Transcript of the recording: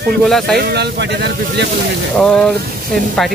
फुलगोला side. लाल Patidar Pipliya colony से। और इन।